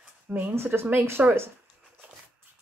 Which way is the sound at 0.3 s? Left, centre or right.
Right.